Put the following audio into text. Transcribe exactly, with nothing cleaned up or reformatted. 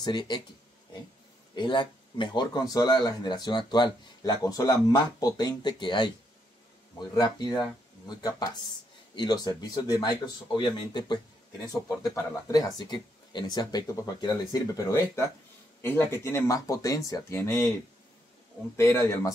Serie X, ¿eh? Es la mejor consola de la generación actual, la consola más potente que hay, muy rápida, muy capaz. Y los servicios de Microsoft obviamente pues tienen soporte para las tres, así que en ese aspecto pues cualquiera le sirve. Pero esta es la que tiene más potencia, tiene un tera de almacenamiento.